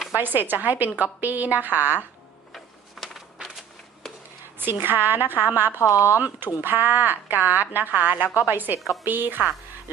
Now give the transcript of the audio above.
ใบเสร็จจะให้เป็นก๊อปปี้นะคะ สินค้านะคะมาพร้อมถุงผ้าการ์ดนะคะ แล้วก็ใบเสร็จก๊อปปี้ค่ะ